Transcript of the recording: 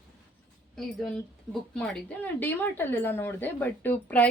ಇದೊಂದು ಬುಕ್ ಮಾಡಿದ್ದೆ ನಾನು. ಡಿಮಾರ್ಟಲ್ಲೆಲ್ಲ ನೋಡಿದೆ, ಬಟ್.